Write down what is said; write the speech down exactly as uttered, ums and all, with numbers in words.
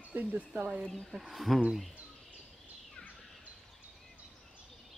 Teď dostala jednu, tak. Hmm.